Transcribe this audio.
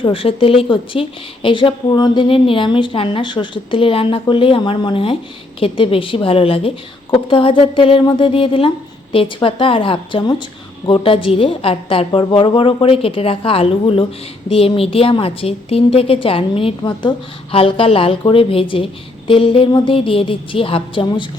সর্ষের তেলেই করছি। এইসব পুরোনো দিনের নিরামিষ রান্না সর্ষের তেলে রান্না করলেই আমার মনে হয় খেতে বেশি ভালো লাগে। কোপ্তা ভাজার তেলের মধ্যে দিয়ে দিলাম তেজপাতা আর হাফ চামচ গোটা জিরে, আর তারপর বড় বড় করে কেটে রাখা আলুগুলো দিয়ে মিডিয়াম আঁচে 3 থেকে 4 মিনিট মতো হালকা লাল করে ভেজে তেলের মধ্যেই দিয়ে দিচ্ছি হাফ চামচ।